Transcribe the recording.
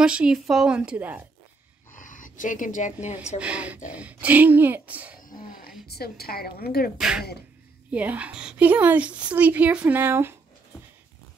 Much you fall into that? Jake and Jack didn't survive though. Dang it. I'm so tired. I want to go to bed. Yeah. We can sleep here for now.